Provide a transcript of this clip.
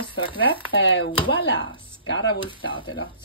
Nostra crepe è voilà, scaravoltatela.